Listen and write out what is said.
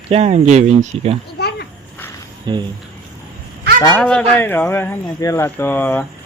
ક્યાં ગઈ વંશિકા? હે, ચાલો ડાયરો, હવે હે ને પેલા તો.